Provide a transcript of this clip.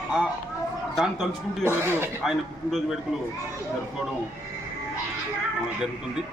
దాన్ని తలుచుకుంటూ ఈరోజు ఆయన పుట్టినరోజు వేడుకలు జరుపుకోవడం జరుగుతుంది.